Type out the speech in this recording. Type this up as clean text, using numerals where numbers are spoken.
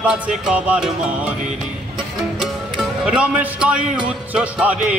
বাঁচে কবার মরে রে। রমেশ কয় উচ্চ স্বরে।